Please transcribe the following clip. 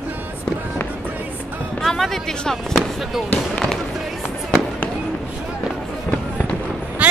আমাদের যে সব দোষ।